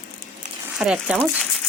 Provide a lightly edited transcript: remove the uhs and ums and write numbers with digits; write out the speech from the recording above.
আর 1 চামচ।